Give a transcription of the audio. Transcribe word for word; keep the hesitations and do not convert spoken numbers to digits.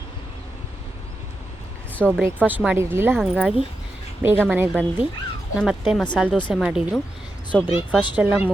So breakfast ಮಾಡಿರಲಿಲ್ಲ, ಹಾಗಾಗಿ ಬೇಗ ಮನೆಗೆ ಬಂದ್ವಿ. ನಮ್ಮ ಅತ್ತೆ ಮಸಾಲೆ ದೋಸೆ ಮಾಡಿದರು. ಸೊ ಬ್ರೇಕ್ಫಾಸ್ಟ್ ಎಲ್ಲ.